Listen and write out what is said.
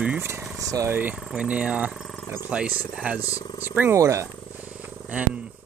Moved, so we're now at a place that has spring water and